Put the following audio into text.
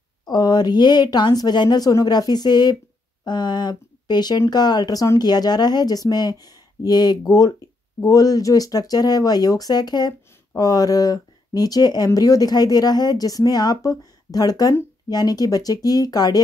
और ये transvaginal sonography से पेशेंट का अल्ट्रासाउंड किया जा रहा है, जिसमें ये गोल गोल जो स्ट्रक्चर है वह योक सैक है और नीचे एम्ब्रियो दिखाई दे रहा है, जिसमें आप धड़कन यानी कि बच्चे की कार्डियक।